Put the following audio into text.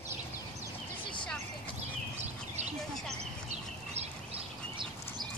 This is Shafi. Shafi.